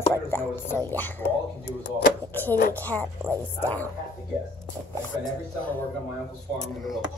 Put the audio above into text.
Like that. So yeah. The kitty cat lays down. I spent every summer working on my uncle's farm in the middle of